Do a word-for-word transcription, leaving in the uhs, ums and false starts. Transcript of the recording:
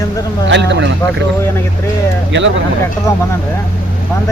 ಅಲ್ಲಿ ತಗೊಂಡೋಣ, ಆ ಕಡೆ. ಬಸ್ಸು ಏನಾಗೈತ್ರಿ? ಎಲ್ಲರೂ ಬರ್ತಾರೆ. ಟ್ರ್ಯಾಕ್ಟರ್ದವ ಬಂದನ್ರಿ. ಬಂದ.